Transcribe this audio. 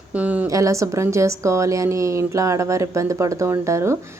ఎలా శుభ్రం చేసుకోవాలి అని ఇంట్లో ఆడవారు ఇబ్బంది పడుతూ ఉంటారు.